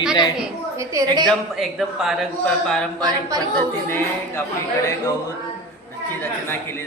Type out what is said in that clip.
हे तेरडे. एकदम एकदम पारंपरिक पद्धतीने आपलीकडे गौरची रचना केली.